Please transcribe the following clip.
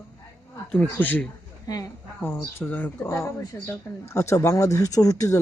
তুমি খুশি? হ্যাঁ। আচ্ছা, যাই হোক। টাকা পয়সার দরকার নেই। আচ্ছা, বাংলাদেশের 64 জেলা।